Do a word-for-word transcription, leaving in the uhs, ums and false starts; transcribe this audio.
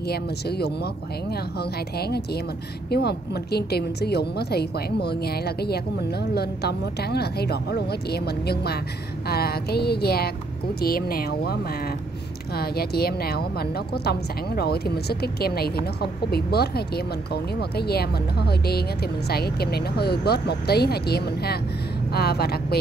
Mình sử dụng khoảng hơn hai tháng á chị em mình. Nếu mà mình kiên trì mình sử dụng thì khoảng mười ngày là cái da của mình nó lên tông, nó trắng là thấy rõ luôn á chị em mình. Nhưng mà à, cái da của chị em nào mà à, da chị em nào mà nó có tông sẵn rồi thì mình xức cái kem này thì nó không có bị bết ha chị em mình. Còn nếu mà cái da mình nó hơi đen thì mình xài cái kem này nó hơi bết một tí ha chị em mình ha. À, và đặc biệt.